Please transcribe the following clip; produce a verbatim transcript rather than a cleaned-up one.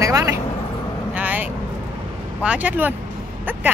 Này các bác này. Đấy. Quá chất luôn. Tất cả.